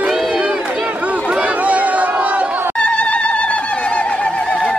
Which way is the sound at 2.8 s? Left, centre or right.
Left.